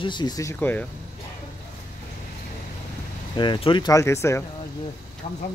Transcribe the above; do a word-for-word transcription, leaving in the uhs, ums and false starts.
수 있으실 거예요. 예, 조립 잘 됐어요. 아, 예. 감사합니다.